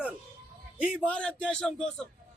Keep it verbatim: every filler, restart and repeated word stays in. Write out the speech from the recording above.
ఈ భారతదేశం కోసం.